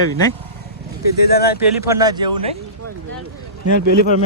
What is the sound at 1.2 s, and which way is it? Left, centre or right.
Speech, left.